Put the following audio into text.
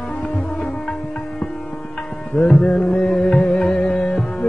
सजने।